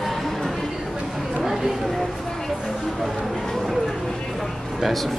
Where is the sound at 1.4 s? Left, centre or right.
Centre.